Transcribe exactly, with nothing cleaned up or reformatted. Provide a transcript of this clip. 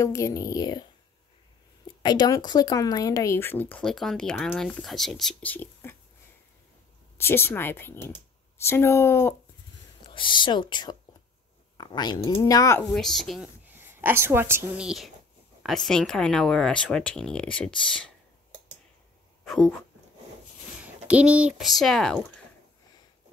Guinea. I don't click on land, I usually click on the island because it's easier. Just my opinion. Sendo Lesotho. I'm not risking Eswatini. I think I know where Eswatini is. It's who? Guinea-Bissau.